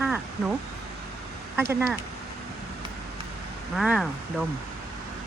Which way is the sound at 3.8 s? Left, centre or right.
Centre.